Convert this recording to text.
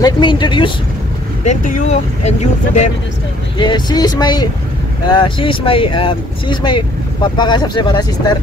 Let me introduce them to you and you to them. Yeah, she is my papa का सबसे बड़ा sister.